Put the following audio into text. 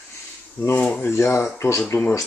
Но я тоже думаю,